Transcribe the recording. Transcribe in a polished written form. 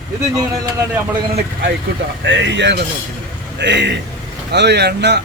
ഇത് ഇങ്ങനെ നമ്മളിങ്ങനെ ആയിക്കോട്ടെ. ഏയ് ഞാൻ നോക്കുന്നത്. ഏയ് അത് എണ്ണ.